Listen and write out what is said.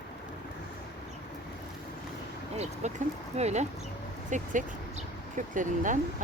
Evet, bakın böyle tek tek köklerinden.